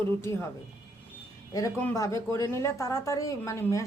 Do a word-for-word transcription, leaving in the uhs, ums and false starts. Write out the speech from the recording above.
রুটি হবে। এরকমভাবে করে নিলে তাড়াতাড়ি মানে।